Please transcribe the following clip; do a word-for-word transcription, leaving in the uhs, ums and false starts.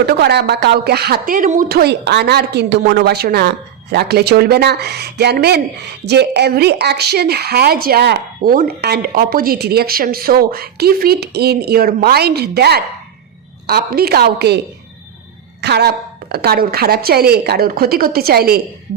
ছোট করা বা কাউকে হাতের মুঠোয় আনার কিন্তু মনোবাসনা রাখলে চলবে না। জানবেন যে every action has a own and opposite reaction, so keep it in your mind that আপনি কাউকে খারাপ, কারোর খারাপ চাইলে, কারোর ক্ষতি করতে চাইলে।